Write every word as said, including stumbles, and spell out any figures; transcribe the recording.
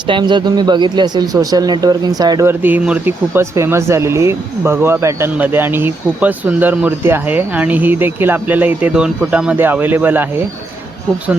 Time जर तुम्ही बघितली असेल सोशल नेटवर्किंग साईटवरती ही मूर्ती खूपच फेमस झालेली भगवा पॅटर्नमध्ये आणि ही खूपच सुंदर मूर्ती आहे आणि ही देखील आपल्याला इथे दोन फुटामध्ये अवेलेबल आहे. खूप सुंदर.